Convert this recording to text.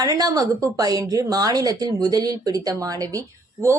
12ஆம் வகுப்பு பயின்று மாநிலத்தில் முதலில் பிடித்த மாணவி ஓ.